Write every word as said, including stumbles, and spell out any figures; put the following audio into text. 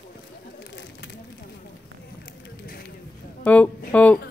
Ho, ho.